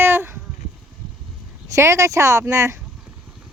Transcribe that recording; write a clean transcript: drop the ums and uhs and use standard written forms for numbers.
ใช้กระสอบนะ.